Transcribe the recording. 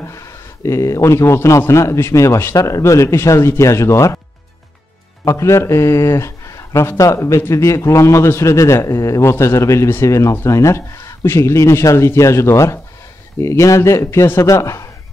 12 voltun altına düşmeye başlar. Böylelikle şarj ihtiyacı doğar. Aküler rafta beklediği, kullanılmadığı sürede de voltajları belli bir seviyenin altına iner. Bu şekilde yine şarj ihtiyacı doğar. Genelde piyasada